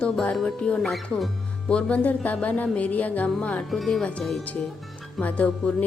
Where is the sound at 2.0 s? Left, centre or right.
Left.